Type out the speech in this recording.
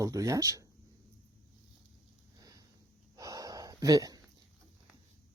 Olduğu yer. Ve